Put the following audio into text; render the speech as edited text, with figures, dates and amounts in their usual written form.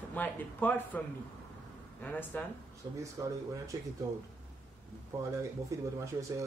Might depart from me. You understand? So basically, when you check it out, Paul get buffeted, but I'm sure say.